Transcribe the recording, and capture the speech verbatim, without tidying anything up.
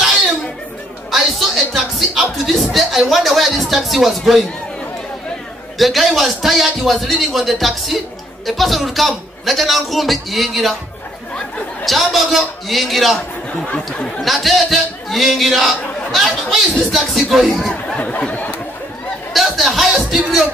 Time I saw a taxi, up to this day, I wonder where this taxi was going. The guy was tired, he was leaning on the taxi. A person would come, Najjanankumbi, yingira. Kyambogo, yingira. Natete, yingira. Ah, where is this taxi going? That's the highest degree of